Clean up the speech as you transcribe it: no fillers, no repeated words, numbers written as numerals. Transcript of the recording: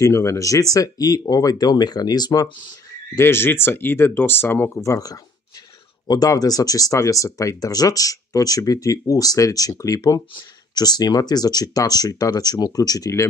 Tinove žice i ovaj deo mehanizma gde žica ide do samog vrha. Odavde, znači, stavlja se taj držač, to će biti u sledećim klipom, ću snimati, znači tačno i tada ćemo uključiti.